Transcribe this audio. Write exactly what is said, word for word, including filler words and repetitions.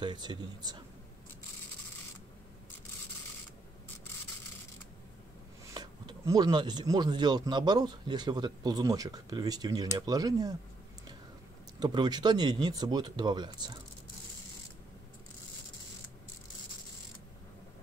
Единица. Вот. Можно, можно сделать наоборот, если вот этот ползуночек перевести в нижнее положение, то при вычитании единица будет добавляться.